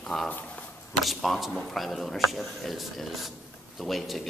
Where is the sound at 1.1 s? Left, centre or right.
Centre.